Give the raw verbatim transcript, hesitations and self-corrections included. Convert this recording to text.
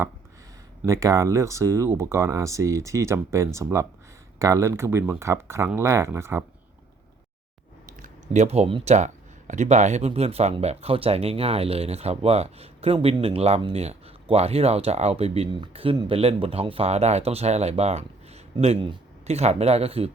ในการเลือกซื้ออุปกรณ์ อาร์ ซี ที่จำเป็นสำหรับการเล่นเครื่องบินบังคับครั้งแรกนะครับ เดี๋ยวผมจะอธิบายให้เพื่อนๆฟังแบบเข้าใจง่ายๆเลยนะครับ ว่าเครื่องบินหนึ่งลำเนี่ยกว่าที่เราจะเอาไปบินขึ้นไปเล่นบนท้องฟ้าได้ต้องใช้อะไรบ้าง หนึ่ง ที่ขาดไม่ได้ก็คือ